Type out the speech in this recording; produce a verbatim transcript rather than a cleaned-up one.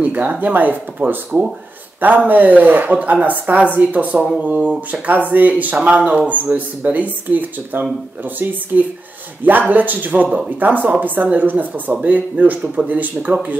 Kniga, nie ma jej po polsku. Tam od Anastazji to są przekazy i szamanów syberyjskich, czy tam rosyjskich, jak leczyć wodą. I tam są opisane różne sposoby. My już tu podjęliśmy kroki,